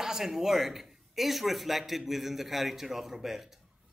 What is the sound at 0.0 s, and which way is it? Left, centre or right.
A man's voice, centre.